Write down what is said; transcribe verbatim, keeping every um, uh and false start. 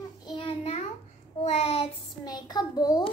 And now let's make a bowl.